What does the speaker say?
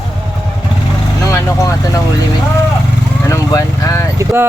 Nung ano ko nga ito nahuli, may? Anong buwan? Ah, Di ba?